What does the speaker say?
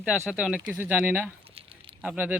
আসাতে অনেক কিছু জানি না আপনাদের।